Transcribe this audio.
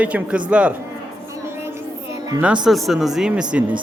Aleyküm kızlar. Nasılsınız, iyi misiniz?